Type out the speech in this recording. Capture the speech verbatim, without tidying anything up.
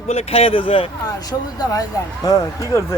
বলে খাইয়ে দিয়েছে। আর সবুজদা ভাইজান। হ্যাঁ, কি করছে?